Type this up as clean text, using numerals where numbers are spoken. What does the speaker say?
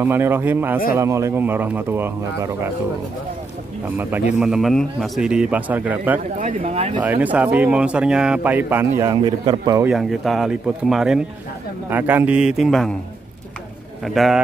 Bismillahirrahmanirrahim. Assalamualaikum warahmatullahi wabarakatuh. Selamat pagi teman-teman, masih di Pasar Grabag. Nah, ini sapi monsternya Pak Ipan yang mirip kerbau yang kita liput kemarin akan ditimbang. Ada